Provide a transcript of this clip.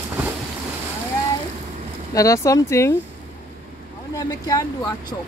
Alright. That is something. I know I can do a chop.